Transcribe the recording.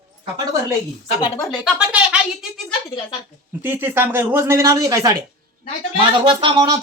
कपाट भरलंय की. कपाट भरलंय. कपाट काय हाय, तीच तीच घालते काय सारखं? तीच तीच काम काय, रोज नवीन आणू दे काय साड्या? नाहीतर माझा रोज कामावर.